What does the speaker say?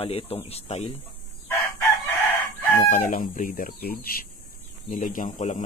Bali itong style ng kanilang breeder cage. Nilagyan ko lang.